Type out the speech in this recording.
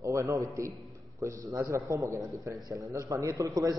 Ovo je novi tip koji se naziva homogena diferencijalna jednadžba, nije toliko vezan.